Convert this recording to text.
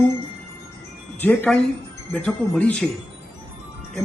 જે કાંઈ બેઠકો મળી છે.